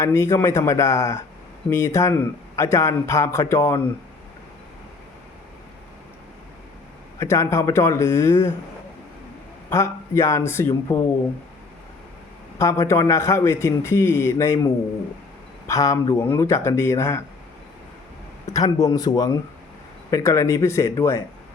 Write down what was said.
านนี้ก็ไม่ธรรมดา มีท่านอาจารย์พราหมณ์ขจร อาจารย์พราหมณ์ขจรหรือ พระยานสยุมภู พราหมณ์ขจรนาคเวทินที่ในหมู่ พราหมณ์หลวงรู้จักกันดีนะฮะ ท่านบวงสรวง เป็นกรณีพิเศษด้วย